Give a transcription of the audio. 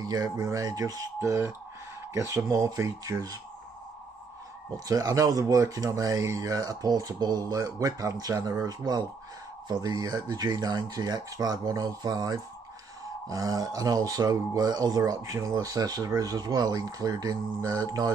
We may just get some more features. But I know they're working on a portable whip antenna as well for the G90 X5105, and also other optional accessories as well, including noise.